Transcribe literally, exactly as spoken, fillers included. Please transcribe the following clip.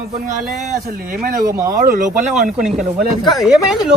Open కాలే అసలు. ఏమైంది? ఒక మావాడు లోపలనే అనుకోని ఇంకా లోపలే. ఇంకా ఏమైంది?